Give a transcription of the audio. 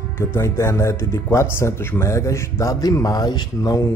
Que eu tenho uma internet de 400 megas, dá demais, não.